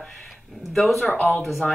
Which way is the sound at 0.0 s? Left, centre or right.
Centre.